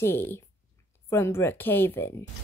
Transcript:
From Brookhaven.